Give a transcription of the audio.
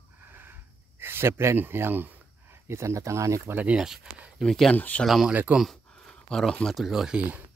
Seplen yang ditandatangani Kepala Dinas. Demikian, assalamualaikum warahmatullahi.